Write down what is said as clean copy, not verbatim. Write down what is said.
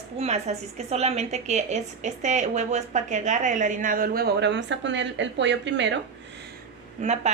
Espumas, así es que solamente que este huevo es para que agarre el harinado el huevo. Ahora vamos a poner el pollo primero. Una